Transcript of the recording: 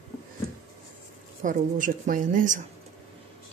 Пару ложек майонезу.